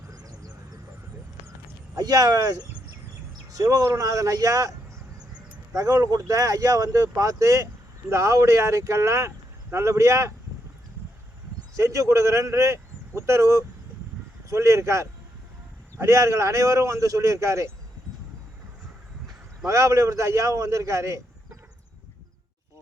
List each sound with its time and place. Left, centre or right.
0.1 s a sound: right
2.0 s speech: right
5.7 s a man's voice: right
11.8 s a man's voice: right
19.6 s a man's voice: right